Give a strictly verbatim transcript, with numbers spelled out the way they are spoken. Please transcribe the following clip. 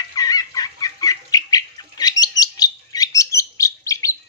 (no speech)